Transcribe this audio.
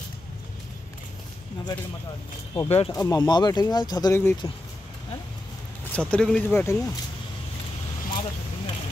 मैं बैठ के मत। और बैठ, अब मामा बैठेंगे आज छतरी के नीचे। छतरी के नीचे बैठेंगे।